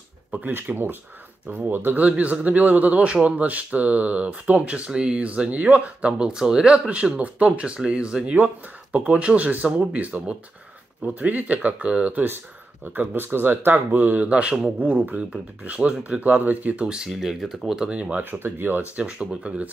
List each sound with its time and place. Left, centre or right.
0.5 s speech: right
2.0 s speech: right
16.8 s speech: centre
17.9 s speech: right
18.4 s speech: right
18.8 s speech: right